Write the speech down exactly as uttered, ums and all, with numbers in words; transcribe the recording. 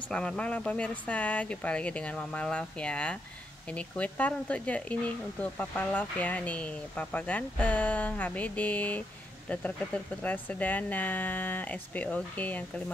Selamat malam pemirsa, jumpa lagi dengan Mama Love ya. Ini kue tar untuk ini untuk Papa Love ya. Nih Papa ganteng, H B D, Dokter Ketut Putra Sedana, S P O G yang kelima.